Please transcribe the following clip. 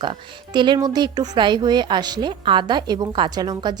তেলের মধ্যে একটু ফ্রাই হয়ে আসলে আদা এবং কাঁচা লঙ্কা।